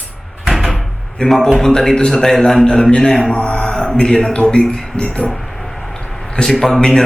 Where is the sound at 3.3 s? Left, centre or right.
Left.